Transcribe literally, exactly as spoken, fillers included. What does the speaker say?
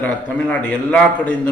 ತಮಿಳುನಾಡು ಎಲ್ಲ ಕಡೆಯಿಂದ.